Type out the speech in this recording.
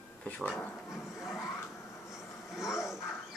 Pitchfork.